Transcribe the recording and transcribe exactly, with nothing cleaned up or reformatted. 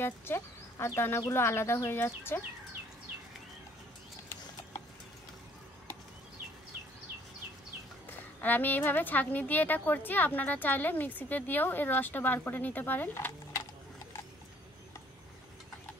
যাচ্ছে আর দানাগুলো আলাদা হয়ে যাচ্ছে। আর আমি এইভাবে ছাঁকনি দিয়ে এটা করছি, আপনারা চাইলে মিক্সিতে দিয়েও এর রসটা বার করে নিতে পারেন।